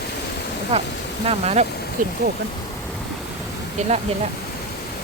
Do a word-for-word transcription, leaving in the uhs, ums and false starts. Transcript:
ค่ะน้ำมาแล้วขึ้นโคกกัน เห็นละเห็นละ